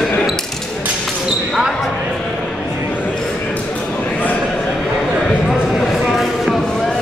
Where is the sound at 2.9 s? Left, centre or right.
Left.